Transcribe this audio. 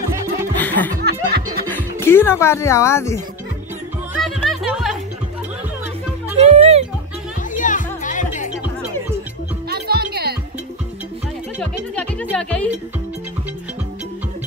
Kino kwatĩa wathi.